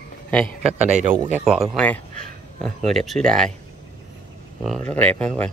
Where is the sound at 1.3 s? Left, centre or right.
Centre.